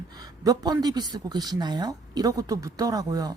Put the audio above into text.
몇 번 DB 쓰고 계시나요? 이러고 또 묻더라고요.